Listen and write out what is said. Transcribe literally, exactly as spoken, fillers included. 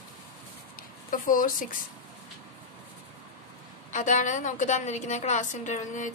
ഇപ്പോൾ four six അതാണ് നമുക്ക് തന്നിരിക്കുന്ന ക്ലാസ് ഇന്റർവെൽ.